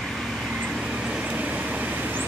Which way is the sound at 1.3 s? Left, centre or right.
Right.